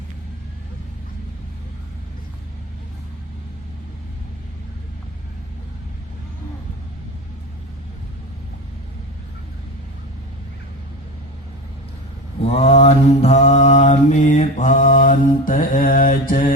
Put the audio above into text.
Vandāmi bhante